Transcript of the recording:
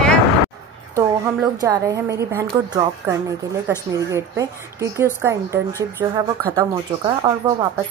तो हम लोग जा रहे हैं मेरी बहन को ड्रॉप करने के लिए कश्मीरी गेट पे, क्योंकि उसका इंटर्नशिप जो है वो ख़त्म हो चुका है और वो वापस।